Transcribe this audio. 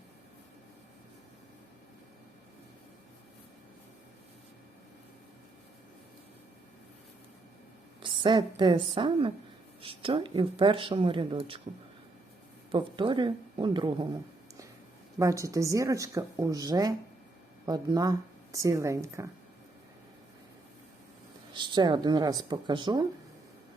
Все те саме, що і в першому рядочку. Повторюю у другому. Бачите, зірочка уже одна ціленька. Ще один раз покажу.